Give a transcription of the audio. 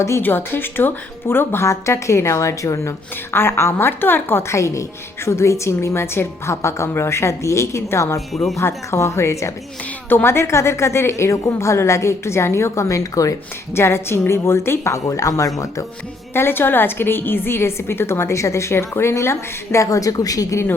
পদই যথেষ্ট পুরো ভাতটা খেয়ে নেওয়ার জন্য। আর আমার তো আর কথাই নেই, শুধু এই চিংড়ি মাছের ভাপা কাম রসা দিয়েই কিন্তু আমার পুরো ভাত খাওয়া হয়ে যাবে। তোমাদের কাদের কাদের এরকম ভালো লাগে একটু জানিও কমেন্ট করে, যারা চিংড়ি বলতেই পাগল আমার মতো। তাহলে চলো আজকের এই ইজি রেসিপি তো তোমাদের সাথে শেয়ার করে নিলাম। দেখা হচ্ছে খুব শীঘ্রই।